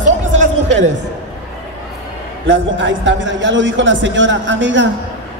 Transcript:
Hombres o las mujeres? Ahí está, mira, ya lo dijo la señora, amiga.